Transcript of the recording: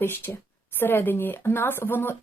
Всередині нас, воно.